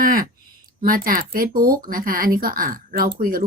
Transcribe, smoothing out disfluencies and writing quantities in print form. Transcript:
มาจาก Facebook นะคะ อันนี้ก็เราคุยกับ